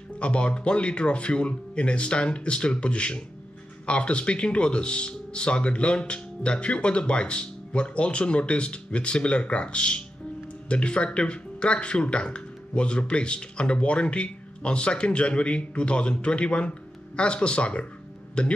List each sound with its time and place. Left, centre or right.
0.2 s speech: left